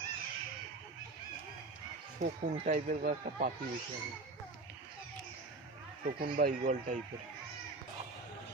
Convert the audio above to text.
শকুন টাইপের কয়েকটা পাখি বসে আছে, শকুন বা ঈগল টাইপের।